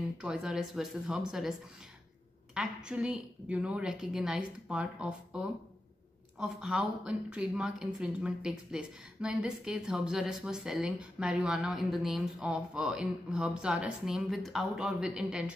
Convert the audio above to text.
Toys R Us versus Herbs R Us, actually, recognized the part of how a trademark infringement takes place. Now, in this case, Herbs R Us was selling marijuana in the names of in Herbs R Us name without or with intention.